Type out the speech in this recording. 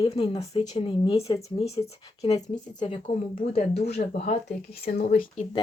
Насичений місяць, кінець місяця, в якому буде дуже багато якихось нових ідей.